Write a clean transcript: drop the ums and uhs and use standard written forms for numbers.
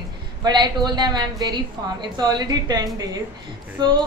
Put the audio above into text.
But I told them I'm very firm. It's already 10 days. Okay. So.